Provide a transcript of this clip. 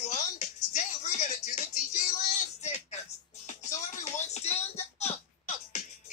Today we're gonna do the DJ Lance dance. So everyone stand up.